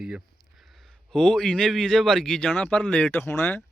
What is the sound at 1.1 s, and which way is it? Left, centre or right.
Speech, centre.